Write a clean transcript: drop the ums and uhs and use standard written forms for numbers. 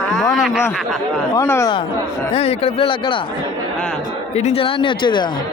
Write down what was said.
బాగున్నా, బాగున్నావు కదా? ఇక్కడ పిల్లలు అక్కడ ఇటు నుంచి అన్నీ వచ్చేది.